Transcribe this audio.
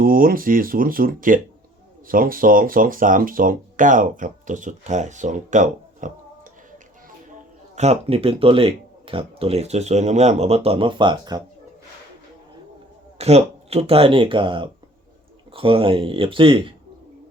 40 07 22 23 29 ครับ ตัวสุดท้าย 29 ครับ ครับ นี่เป็นตัวเลขครับ ตัวเลขสวยๆ งามๆ เอามาตอนมาฝากครับ ครับ สุดท้ายนี่ก็ขอให้ FC